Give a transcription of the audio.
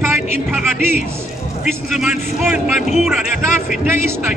Im Paradies. Wissen Sie, mein Freund, mein Bruder, der David, der ist da.